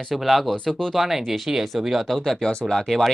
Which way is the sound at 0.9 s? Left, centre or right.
Centre.